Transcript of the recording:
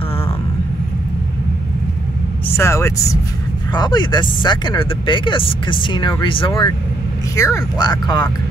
So it's probably the second or the biggest casino resort here in Blackhawk.